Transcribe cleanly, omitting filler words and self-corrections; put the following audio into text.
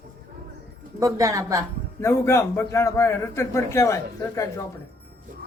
બગદાણા પા. નવું ગામ બગદાણા પાસે રતનપર કહેવાય સરકારી ચોપડે.